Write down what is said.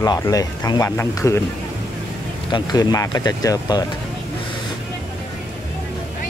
ลอดเลยทั้งวันทั้งคืน กลางคืนมาก็จะเจอเปิด